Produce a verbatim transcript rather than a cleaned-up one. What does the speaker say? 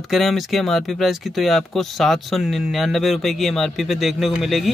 बात करें हम इसके M R P price की तो ये आपको सात सौ निन्यानबे रुपये की M R P पे देखने को मिलेगी।